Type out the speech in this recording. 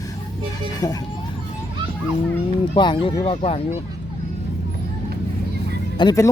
กว้างอยู่ถือว่ากว้างอยู่ อันนี้เป็น